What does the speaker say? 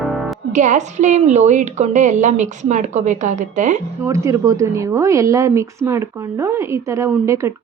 Gas flame low ಇಟ್ಕೊಂಡೆ ಎಲ್ಲ mix ಮಾಡ್ಕೋಬೇಕಾಗುತ್ತೆ. ನೋಡ್ತಿರ್ಬೋದು ನೀವು, ಎಲ್ಲ ಮಿಕ್ಸ್ ಮಾಡಿಕೊಂಡು ಈ ಥರ ಉಂಡೆ.